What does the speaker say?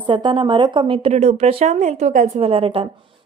తన మరొక మిత్రుడు ప్రశాంత్ నీల్తో కలిసి వెళ్ళారట.